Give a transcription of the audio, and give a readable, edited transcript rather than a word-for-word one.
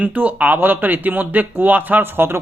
কিন্তু আবহাওয়া দপ্তর ইতিমধ্যে কুয়াশার সতর্ক।